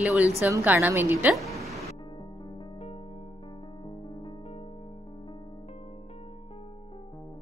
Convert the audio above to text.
ഉത്സവം കാണാൻ വേണ്ടിയിട്ട്.